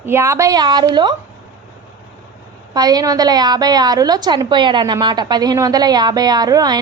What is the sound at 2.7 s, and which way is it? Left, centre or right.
A woman's voice, centre.